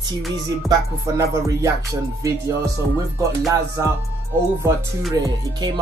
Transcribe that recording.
Weezy back with another reaction video. So we've got Lazza Ouverture. He came